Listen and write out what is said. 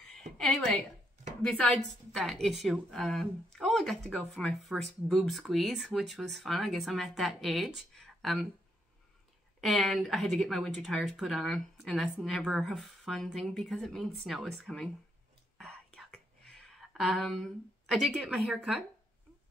Anyway, besides that issue, I got to go for my first boob squeeze, which was fun. I guess I'm at that age. And I had to get my winter tires put on, and that's never a fun thing because it means snow is coming. Yuck. I did get my hair cut.